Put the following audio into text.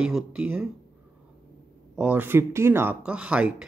होती है और 15 आपका हाइट।